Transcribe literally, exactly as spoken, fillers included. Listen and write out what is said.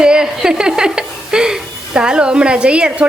તો હાલો, હમણાં જઈએ. થોડી.